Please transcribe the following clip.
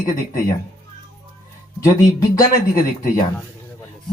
দিকে দেখতে যান, যদি বিজ্ঞানের দিকে দেখতে যান।